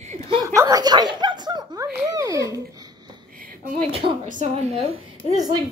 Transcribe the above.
Oh my god, you got some on me! Oh my gosh, so I know this is like.